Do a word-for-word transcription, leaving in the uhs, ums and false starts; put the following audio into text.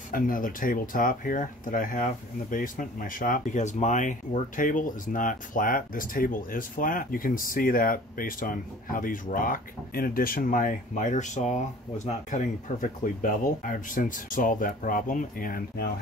Another tabletop here that I have in the basement in my shop, because my work table is not flat. This table is flat. You can see that based on how these rock. In addition, my miter saw was not cutting perfectly bevel. I've since solved that problem and now